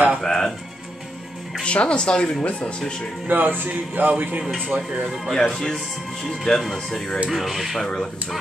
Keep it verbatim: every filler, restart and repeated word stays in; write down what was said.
Not bad. Shauna's not even with us, is she? No, she. Uh, we can't even select her as a part. Yeah, she's she's dead in the city right now. That's why we're looking for.